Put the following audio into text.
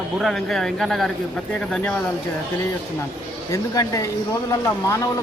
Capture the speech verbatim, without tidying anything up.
బుర్ర వెంక వెంకన్న గారికి ప్రత్యేక ధన్యవాదాలు చె- తెలియజేస్తున్నాను. ఎందుకంటే ఈ రోజులల్లో మానవులు.